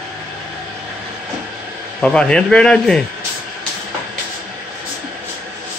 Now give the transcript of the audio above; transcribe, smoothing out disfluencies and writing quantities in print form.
Tá varrendo, Bernardinho?